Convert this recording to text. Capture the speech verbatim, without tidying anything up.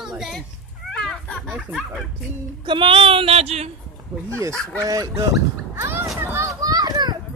Like some, like some thirteen. Come on, Najee. But he is swagged up. I want water.